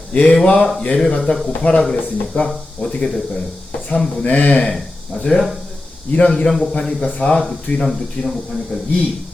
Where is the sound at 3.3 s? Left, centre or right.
Left.